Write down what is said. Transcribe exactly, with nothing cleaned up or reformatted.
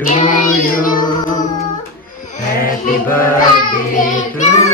To you. Happy birthday to.